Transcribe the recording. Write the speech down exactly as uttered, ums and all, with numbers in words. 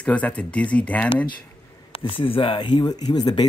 Goes out to Dizzy Damage. This is, uh, he, he was the bass.